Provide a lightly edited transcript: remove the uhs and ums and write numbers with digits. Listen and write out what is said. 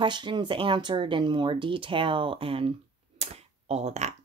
Questions answered in more detail and all that.